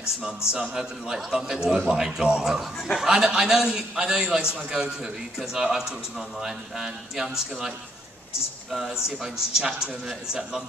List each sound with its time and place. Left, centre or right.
0.5 s a man's voice: centre
8.7 s a man's voice: centre